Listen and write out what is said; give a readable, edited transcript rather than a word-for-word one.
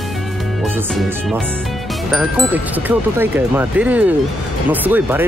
おすすめします。だから今回ちょっと京都大会、まあ出るのすごいバレ